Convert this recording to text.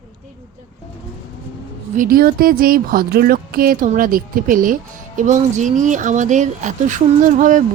ভিডিওতে যেই ভদ্রলোককে তোমরা দেখতে পেলে এবং যিনি আমাদের এত সুন্দরভাবে।